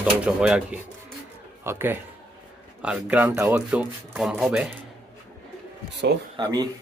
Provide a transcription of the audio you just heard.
ধ্বংস হয় আর কি। ওকে, আর গ্রানটাও একটু কম হবে। সো আমি।